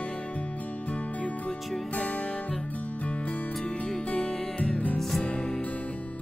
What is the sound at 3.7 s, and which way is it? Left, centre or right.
Music, left.